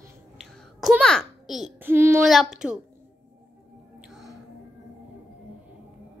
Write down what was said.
Kuma i Mulaptu.